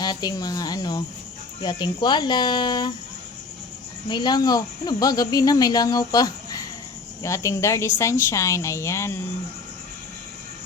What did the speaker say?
Ating mga ano, yung ating koala. May langaw. Ano ba? Gabi na, may langaw pa. Yung ating Darlie Sunshine. Ayan.